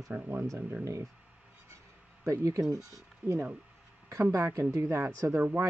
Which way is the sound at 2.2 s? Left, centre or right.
Right.